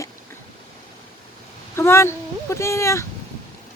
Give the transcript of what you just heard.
Come on, put in here.